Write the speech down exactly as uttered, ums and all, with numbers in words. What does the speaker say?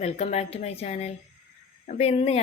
Welcome back to my channel. അപ്പോൾ ഇന്ന് ഞാൻ